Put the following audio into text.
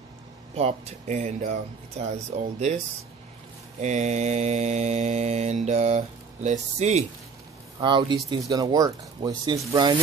Popped, and it has all this. And let's see how this thing's gonna work. Well, since brand